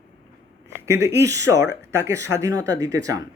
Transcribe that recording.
কিন্তু ঈশ্বর তাকে স্বাধীনতা দিতে চান।